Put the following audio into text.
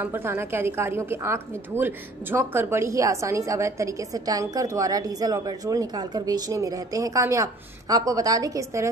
रामपुर थाना के अधिकारियों की आंख में धूल झोंक कर बड़ी ही आसानी से अवैध तरीके से टैंकर द्वारा डीजल और पेट्रोल निकालकर बेचने में रहते हैं कामयाब। आपको बता दें कि इस तरह।